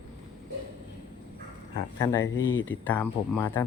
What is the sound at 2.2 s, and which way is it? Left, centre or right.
Speech, left.